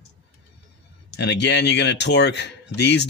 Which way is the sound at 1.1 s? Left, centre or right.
Left.